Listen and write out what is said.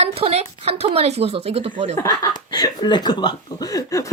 한 턴 만에 죽었어. 이것도 버려. 블랙홀 맞고.